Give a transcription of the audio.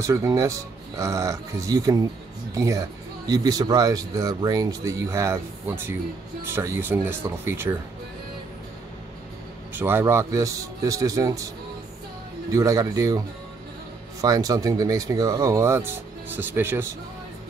Than this, because you can, yeah, you'd be surprised the range that you have once you start using this little feature. So I rock this distance, do what I got to do, find something that makes me go, oh, well, that's suspicious.